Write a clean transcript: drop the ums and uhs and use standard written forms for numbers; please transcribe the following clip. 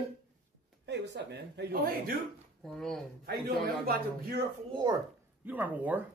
Hey, what's up, man? How you doing? Oh, hey, dude. How you doing, man? We about to gear up for war. You remember war?